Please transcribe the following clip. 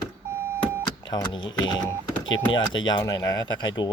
เท่านี้เอง คลิปนี้อาจจะยาวหน่อยนะ แต่ใครดู